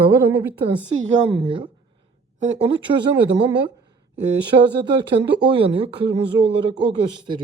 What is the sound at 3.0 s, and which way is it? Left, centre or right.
Speech, centre.